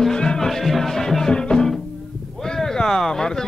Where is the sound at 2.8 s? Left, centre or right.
Left.